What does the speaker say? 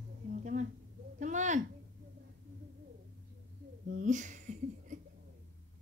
Come on. Come on.